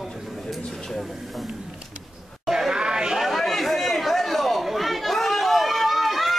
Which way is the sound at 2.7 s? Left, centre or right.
Centre.